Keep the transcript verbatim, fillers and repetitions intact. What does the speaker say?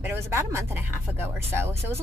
But it was about a month and a half ago or so. So it was